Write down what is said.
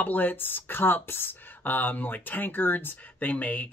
Goblets, cups, like tankards. They make